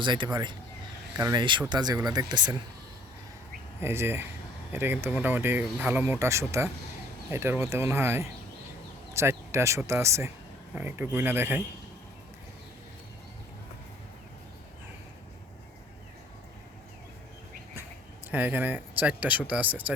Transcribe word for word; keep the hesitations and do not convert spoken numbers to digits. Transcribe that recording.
যাইতে পারে। কারণ এই সুতা যেগুলো দেখতেছেন, এই যে এটা কিন্তু মোটামুটি ভালো মোটা সুতা। এটার মধ্যে মনে হয় চারটা সুতা আছে, আমি একটু গুইনা দেখাই। হ্যাঁ, এখানে চারটা সুতা আছে।